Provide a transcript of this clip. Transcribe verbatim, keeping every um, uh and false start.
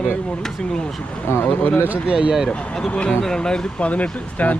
Model, single ownership. ആ, O- ഒരു ലക്ഷത്തി അയ്യായിരം. അതുപോലെ തന്നെ രണ്ടായിരത്തി പതിനെട്ട്. സ്റ്റാൻഡേർഡ്.